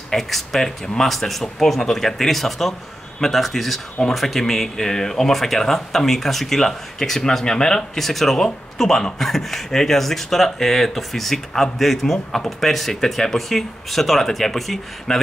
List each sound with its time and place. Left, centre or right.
0.1 s speech: centre